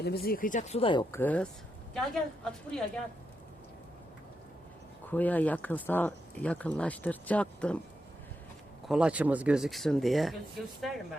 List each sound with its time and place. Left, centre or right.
0.0 s speech: left; by 1.2 s centre
1.2 s speech: centre
5.1 s speech: centre
8.9 s speech: centre